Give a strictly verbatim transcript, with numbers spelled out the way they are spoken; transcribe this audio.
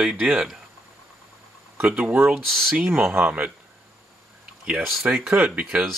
They did. Could the world see Muhammad? Yes, they could, because